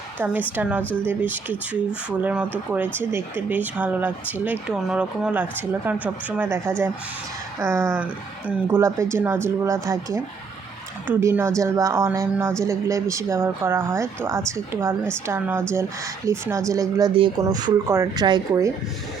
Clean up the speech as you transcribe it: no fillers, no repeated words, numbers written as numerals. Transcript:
তো আমি star nozzle দিয়ে বেশ কিছুই ফুলের মতো করেছি, দেখতে বেশ ভালো লাগছিলো, একটু অন্যরকমও লাগছিলো। কারণ সবসময় দেখা যায় গোলাপের যে নজলগুলো থাকে, 2D nozzle বা 1M nozzle, এগুলোই বেশি ব্যবহার করা হয়। তো আজকে একটু ভালো star nozzle, leaf nozzle এগুলো দিয়ে কোনো ফুল করার ট্রাই করি।